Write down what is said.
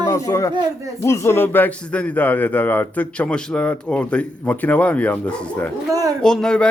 Ondan sonra perdesi, buzdolabı belki sizden idare eder artık. Çamaşırlar orada makine var mı yanında sizde? Var. Onları belki.